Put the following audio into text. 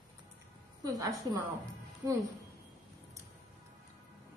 Please ice cream বানাও, please.